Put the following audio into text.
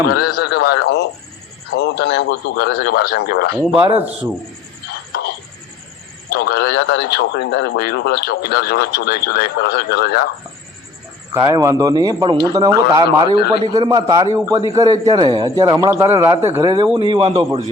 ઘરે છે કે બહાર? હું તને એમ કહું, તું ઘરે છે કે બહાર છે એમ કે પેલા. હું બહાર જ છું. તો ઘરે જા, તારી છોકરીને તારી બૈરું પેલા ચોકીદાર જોડે ચુદાઈ ચુદાઈ કરે છે, ઘરે જા. કાંઈ વાંધો નહીં, પણ હું તને હું મારી ઉપાધિ કરી માં તારી ઉપાધિ કરે. અત્યારે હમણાં તારે રાતે ઘરે રહેવું ને એ વાંધો પડશે.